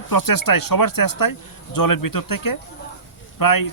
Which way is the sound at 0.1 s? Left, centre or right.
Left.